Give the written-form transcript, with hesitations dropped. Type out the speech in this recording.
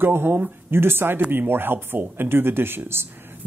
Go home, you decide to be more helpful and do the dishes.